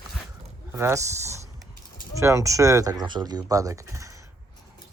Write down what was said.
Raz. Wziąłem trzy, tak na wszelki wypadek.